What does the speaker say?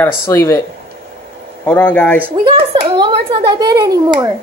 Got to sleeve it. Hold on, guys. We got something. Walmart's not that bad anymore.